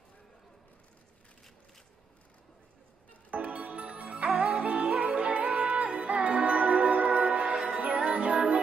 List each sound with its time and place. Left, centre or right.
3.3 s music: right
7.5 s music: centre